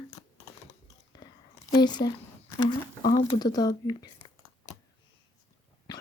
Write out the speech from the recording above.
Neyse. Aha, burada daha büyük.